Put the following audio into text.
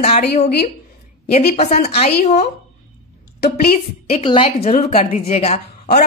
आ रही होगी। यदि पसंद आई हो तो प्लीज एक लाइक जरूर कर दीजिएगा और।